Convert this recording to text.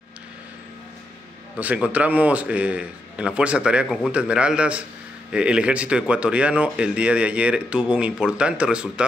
Nos encontramos en la Fuerza Tarea Conjunta Esmeraldas. El ejército ecuatoriano el día de ayer tuvo un importante resultado.